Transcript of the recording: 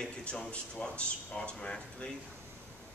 Its own struts automatically.